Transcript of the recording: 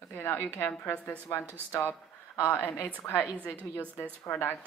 Okay, now you can press this one to stop, and it's quite easy to use this product.